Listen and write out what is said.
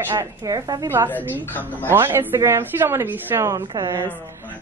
At Hair Fabulosity on Instagram. She don't want to be shown because.